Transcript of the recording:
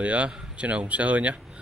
Channel Hùng Xe Hơi nhé.